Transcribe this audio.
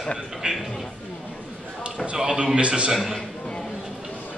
Okay. So I'll do Mr. Sandman.